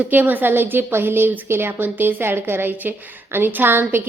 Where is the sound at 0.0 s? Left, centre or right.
Right.